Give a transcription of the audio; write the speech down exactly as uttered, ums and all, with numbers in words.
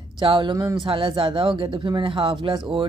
चावलों में मसाला ज़्यादा हो गया तो फिर मैंने हाफ ग्लास और।